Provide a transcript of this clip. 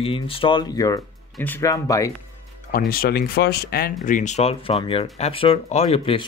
Install your Instagram by uninstalling first and reinstall from your App Store or your Play Store.